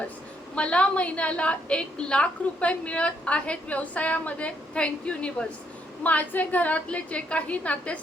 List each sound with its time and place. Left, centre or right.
0.5 s a woman's voice: centre